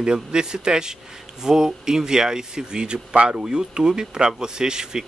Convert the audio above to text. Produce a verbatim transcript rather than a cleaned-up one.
Dentro desse teste, vou enviar esse vídeo para o YouTube para vocês ficarem.